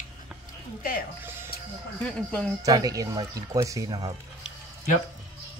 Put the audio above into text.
แก้ว จากเด็กเอ็นมากินกล้วยซีนนะครับ Yep.